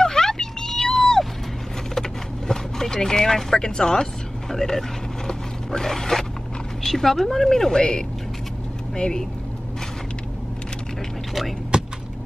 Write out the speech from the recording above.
Happy Meal! They didn't give me my freaking sauce. Oh, they did. We're good. She probably wanted me to wait. Maybe. There's my toy.